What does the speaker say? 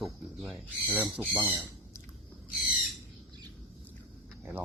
สุกอยู่ด้วย เริ่มสุกบ้างแล้ว เดี๋ยวลอง